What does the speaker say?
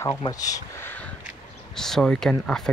How much soil can affect.